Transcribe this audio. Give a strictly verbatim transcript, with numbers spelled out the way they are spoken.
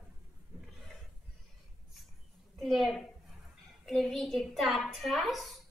Tle, tle videti ta tras.